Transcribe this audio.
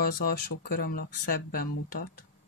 Az alsó körömlak szebben mutat.